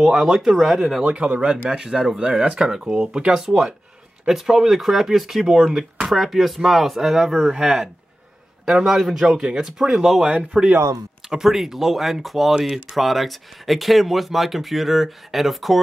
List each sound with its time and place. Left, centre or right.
0.0 s speech: centre
1.0 s speech: right
9.8 s speech: centre